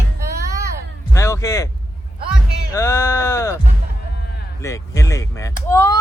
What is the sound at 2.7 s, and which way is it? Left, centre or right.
Speech, centre.